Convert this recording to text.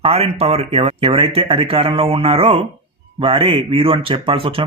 Are in power, ఎవరైతే అధికారంలో ఉన్నారో వారే వీరు అని చెప్పాల్సి వచ్చిన.